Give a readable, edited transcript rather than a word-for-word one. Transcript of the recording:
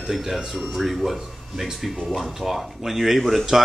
I think that's really what makes people want to talk. When you're able to talk.